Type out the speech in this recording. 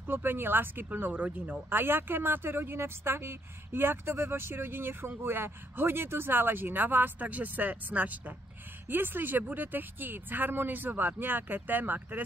Obklopení láskyplnou rodinou. A jaké máte rodinné vztahy, jak to ve vaší rodině funguje, hodně to záleží na vás, takže se snažte. Jestliže budete chtít zharmonizovat nějaké téma, které